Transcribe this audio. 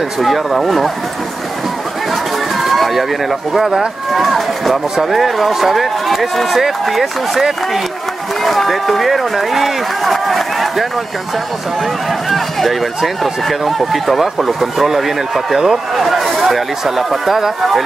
En su yarda 1. Allá viene la jugada. Vamos a ver, vamos a ver. Es un safety, es un safety. Detuvieron ahí. Ya no alcanzamos a ver. Ya iba el centro, se queda un poquito abajo, lo controla bien el pateador. Realiza la patada.